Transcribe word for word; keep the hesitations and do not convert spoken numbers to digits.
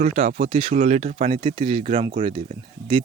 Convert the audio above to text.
প্রতি ষোলো লিটার পানিতে তিরিশ গ্রাম করে দিবেন।